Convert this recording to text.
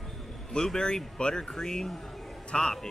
Blueberry buttercream top, you